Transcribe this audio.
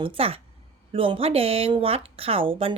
จ้ะ หลวงพ่อแดงวัดเขาบัน